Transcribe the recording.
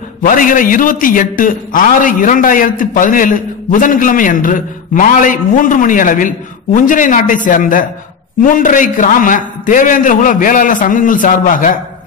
வருகிற 28/6/2017 புதன்கிழமை அன்று மாலை 3 மணி அளவில் உஞ்சனை நாட்டை சேர்ந்த 3.5 கிராம தேவேந்திரகுல வேளாளர் சங்கங்கள் சார்பாக.